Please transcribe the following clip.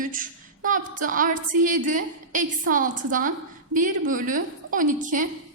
3 ne yaptı? Artı 7 eksi 6'dan 1 bölü 12.